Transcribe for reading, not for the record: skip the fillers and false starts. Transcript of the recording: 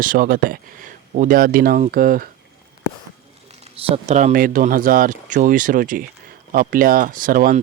स्वागत आहे. उद्या दिनांक 17 मे 2024 रोजी आपल्या सर्वांचं.